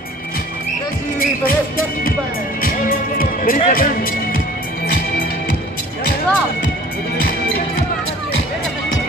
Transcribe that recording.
Birize, birize.